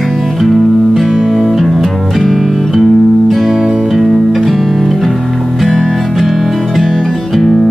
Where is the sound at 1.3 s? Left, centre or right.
Centre.